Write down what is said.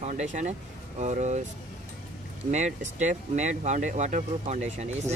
Foundation है और matte step matte waterproof foundation है। इसमें।